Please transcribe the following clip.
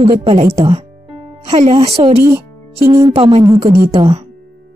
Sugat pala ito. Hala, sorry. Hinging paumanhin ko dito.